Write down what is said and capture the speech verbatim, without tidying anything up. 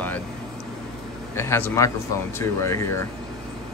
It has a microphone too right here.